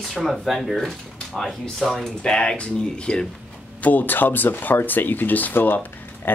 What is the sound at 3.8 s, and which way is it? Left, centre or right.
Speech, left.